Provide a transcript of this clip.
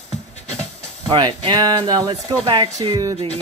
Alright, and let's go back to the